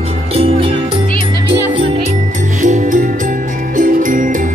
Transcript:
Дим, на меня смотри.